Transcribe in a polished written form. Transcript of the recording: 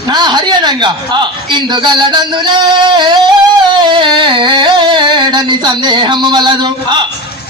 నా హరియనంగా ఇందుగలడందులేడని సందేహము వలదు.